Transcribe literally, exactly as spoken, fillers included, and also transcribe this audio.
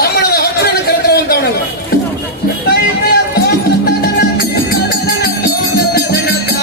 ಬ್ರಾಹ್ಮಣದ ಹತ್ತಿರ ಕರೆತರುವಂತವನು.